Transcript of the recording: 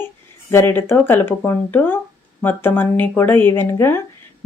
గరిటెతో కలుపుకుంటూ మొత్తం అన్నీ కూడా ఈవెన్గా.